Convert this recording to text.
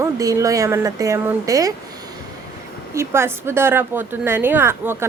దీనిలో ఏమన్నా తేమ ఉంటే ఈ పసుపు ద్వారా పోతుందని ఒక